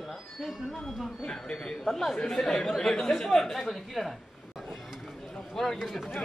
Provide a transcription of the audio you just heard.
கொஞ்சம் கீழே.